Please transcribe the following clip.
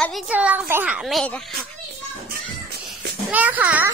อนนี้จะลองไปหาแม่นะคะ แม่คะ